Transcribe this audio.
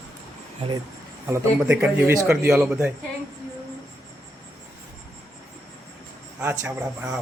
હાલે હાલો, તમે બધે કરી દો, વિશ કરી દો. હાલો બધાય. Thank you. આ છે આપણા.